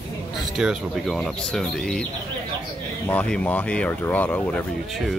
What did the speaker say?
Stairs will be going up soon to eat. Mahi-mahi or Dorado, whatever you choose.